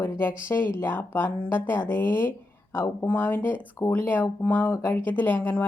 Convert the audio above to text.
ഒരു രക്ഷയില്ല. പണ്ടത്തെ അതേ ആ ഉപ്പുമാവിന്റെ, സ്കൂളിലെ ആ ഉപ്പുമാവ് കഴിക്കത്തില്ലേ അംഗൻവാടി.